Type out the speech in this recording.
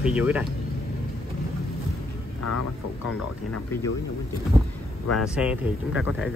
Phía dưới đây. Đó, bánh phụ con độ thì nằm phía dưới nha quý anh chị. Và xe thì chúng ta có thể.